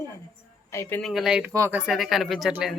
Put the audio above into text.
అయిపోయింది. ఇంకా light focus అయితే కనిపించట్లేదు.